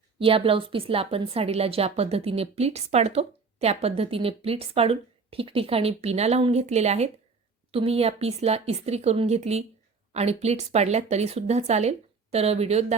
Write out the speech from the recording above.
या ब्लाऊज पीसला आपण साडीला ज्या पद्धतीने प्लीट्स पाडतो त्या पद्धतीने प्लीट्स पाडून ठिकठिकाणी पिना लावून घेतलेल्या आहेत. तुम्ही या पीसला इस्त्री करून घेतली आणि प्लीट्स पाडल्या तरीसुद्धा चालेल. तर व्हिडिओ.